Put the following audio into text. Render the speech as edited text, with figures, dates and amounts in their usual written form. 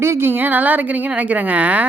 எப்படி இருக்கீங்க? நல்லா இருக்கிறீங்கன்னு நினைக்கிறேங்க.